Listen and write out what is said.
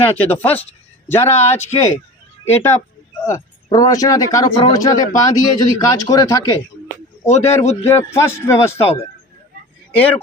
আছে। তো ফার্স্ট যারা আজকে এটা প্ররোচনাতে, কারো প্ররোচনাতে পা দিয়ে যদি কাজ করে থাকে, ওদের মধ্যে ফার্স্ট ব্যবস্থা হবে। এর।